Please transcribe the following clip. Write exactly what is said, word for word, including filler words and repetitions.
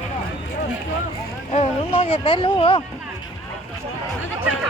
Ừ, lúc nó về bé luôn.